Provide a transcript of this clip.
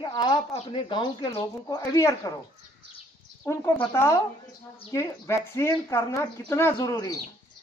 आप अपने गांव के लोगों को अवेयर करो, उनको बताओ कि वैक्सीन करना कितना ज़रूरी है।